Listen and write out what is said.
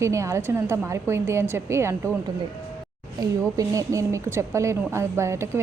నీ ఆలోచన అంతా మారిపోయింది అని చెప్పి అంటూ ఉంటుంది. అయ్యో పిన్ని, నేను మీకు చెప్పలేను, అది బయటకు.